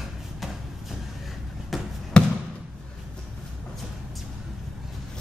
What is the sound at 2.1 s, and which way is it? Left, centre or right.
Basketball bounce, centre.